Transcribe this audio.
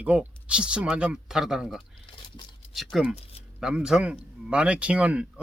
치수만 좀 다르다는 거. 지금 남성 마네킹은.